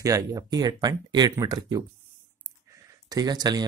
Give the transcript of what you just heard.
ये आई आपकी 8.8 metre cube. ठीक है, चलिए।